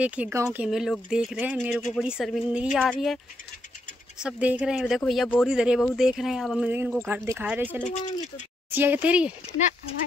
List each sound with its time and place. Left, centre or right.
0.0 s speech: centre
4.2 s speech: centre
7.9 s speech: left
8.7 s speech: centre